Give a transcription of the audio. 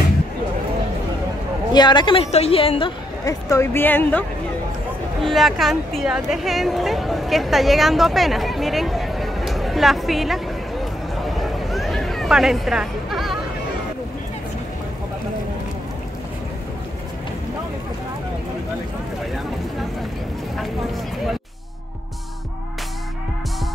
Y ahora que me estoy yendo, estoy viendo la cantidad de gente que está llegando apenas. Miren la fila para entrar.